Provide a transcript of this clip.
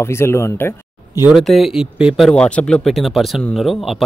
ఆఫీసర్లు అంటే ఎవరైతే ఈ పేపర్ వాట్సాప్లో పెట్టిన పర్సన్ ఉన్నారో ఆ